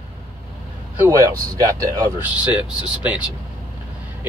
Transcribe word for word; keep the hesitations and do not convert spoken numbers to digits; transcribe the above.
Who else has got that other suspension?